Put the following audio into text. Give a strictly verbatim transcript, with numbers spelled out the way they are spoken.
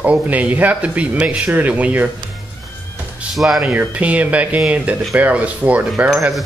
Opening, you have to be make sure that when you're sliding your pin back in that the barrel is forward. The barrel has a